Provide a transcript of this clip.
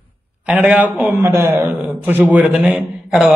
അതിനിടയ്ക്ക് മറ്റേ തൃശ്ശൂർ പൂരത്തിന്.